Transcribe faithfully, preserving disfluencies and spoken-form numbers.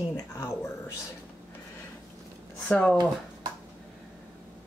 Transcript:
Hours. So.